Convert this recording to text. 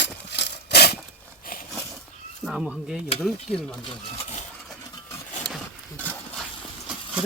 나무 한 개에 8개를 만들어서.